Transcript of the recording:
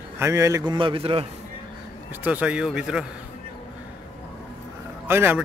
हामी अहिले गुम्बाभित्र यस्तो छ यो भित्र। होइन, हाम्रो।